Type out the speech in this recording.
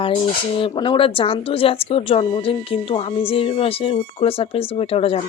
আর এসে মানে ওরা জানতো যে আজকে ওর জন্মদিন, কিন্তু আমি যে এইভাবে এসে হুট করে সারপ্রাইজ দেবো এটা ওরা জানতো।